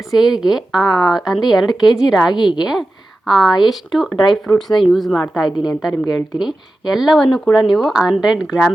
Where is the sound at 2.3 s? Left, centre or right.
Left.